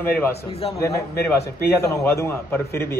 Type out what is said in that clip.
मेरी बात सुन, मेरी बात सुन, पिज्जा तो मंगवा दूंगा पर फिर भी।